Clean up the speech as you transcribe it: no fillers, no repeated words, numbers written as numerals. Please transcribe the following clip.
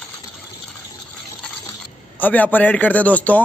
अब यहाँ पर ऐड करते हैं दोस्तों।